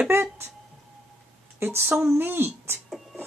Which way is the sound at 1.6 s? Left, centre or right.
Right.